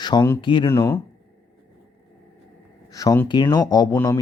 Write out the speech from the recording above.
সংকীর্ণ অবনমিত।